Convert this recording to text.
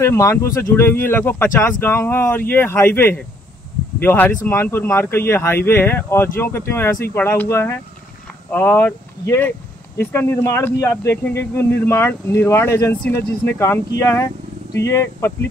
मानपुर से जुड़े हुए लगभग 50 गांव हैं और ये हाईवे है, ब्यौहारी से मानपुर मार्ग का ये हाईवे है और ज्यों के त्यों ऐसे ही पड़ा हुआ है। और ये इसका निर्माण भी आप देखेंगे कि निर्माण एजेंसी ने जिसने काम किया है तो ये पतली।